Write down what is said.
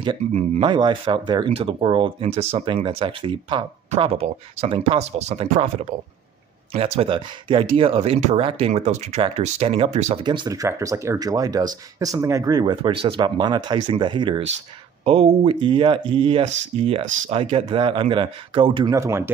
Get my life out there into the world, into something that's actually probable, something possible, something profitable. And that's why the idea of interacting with those detractors, standing up for yourself against the detractors like Eric July does, is something I agree with, where he says about monetizing the haters. Oh, yeah, yes, I get that. I'm going to go do another one.